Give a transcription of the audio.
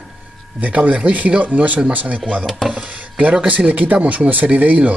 de cable rígido no es el más adecuado. Claro que si le quitamos una serie de hilos